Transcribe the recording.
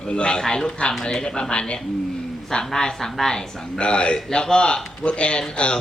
แม่ขายลูกทำอะไรประมาณเนี้ย สั่งได้สั่งได้ สั่งได้ แล้วก็คุณแอน